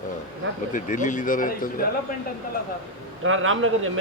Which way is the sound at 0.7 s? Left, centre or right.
Left.